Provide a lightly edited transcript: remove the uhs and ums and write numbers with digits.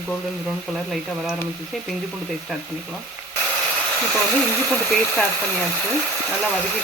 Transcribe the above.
Golden brown colour லைட்டாக வர ஆரம்பிச்சிச்சு. இப்போ இஞ்சி பூண்டு பேஸ்ட் ஆட் பண்ணிக்கலாம். இப்போ வந்து இஞ்சி பூண்டு பேஸ்ட் ஆட் பண்ணியாச்சு. நல்லா வதக்கி.